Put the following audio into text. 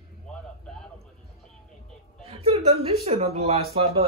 I could have done this shit on the last lap, but.